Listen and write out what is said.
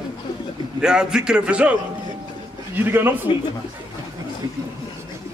Ya zwi crevaison, yidika na mfunga.